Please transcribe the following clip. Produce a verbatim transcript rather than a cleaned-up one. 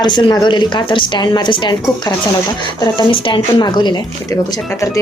Parcel मागवलेली का तर स्टँड, माझा स्टँड खूप खराब झाला होता. तर आता मी स्टँड पण मागवलेला आहे, इथे बघू शकता. तर ते.